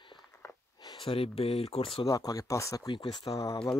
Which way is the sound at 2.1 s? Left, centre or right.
Left.